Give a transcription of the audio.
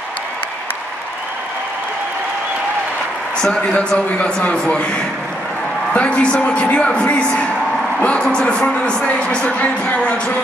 Sadly, that's all we got time for. Thank you so much. Can you please welcome to the front of the stage Mr. Glenn Power on drums.